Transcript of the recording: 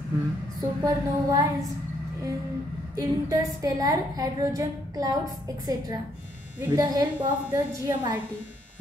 Supernova, interstellar hydrogen clouds, etc. with the help of the GMRT.